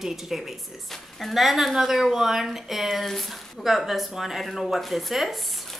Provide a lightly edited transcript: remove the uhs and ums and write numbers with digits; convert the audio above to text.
Day-to-day basis. And then another one is, we got this one. I don't know what this is.